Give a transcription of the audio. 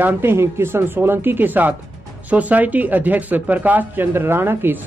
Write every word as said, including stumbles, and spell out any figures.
जानते हैं किशन सोलंकी के साथ सोसाइटी अध्यक्ष प्रकाश चंद्र राणा के।